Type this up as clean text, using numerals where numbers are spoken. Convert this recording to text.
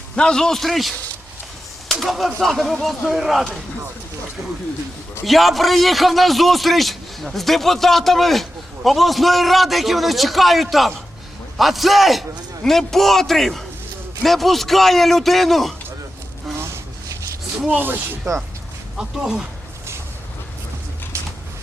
На зустріч з депутатами обласної ради. Я приїхав на зустріч з депутатами обласної ради, які вони чекають там. А цей непотріб не пускає людину. Сволочі. А того.